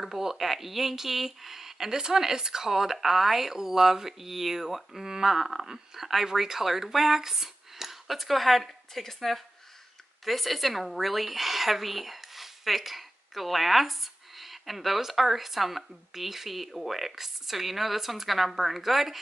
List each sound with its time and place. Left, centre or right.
0.0 s speech: centre
2.0 s speech: right
5.3 s speech: centre